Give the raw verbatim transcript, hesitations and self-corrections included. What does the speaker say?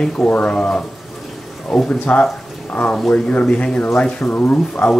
Or uh, open top, um, where you're gonna be hanging the lights from the roof. I would.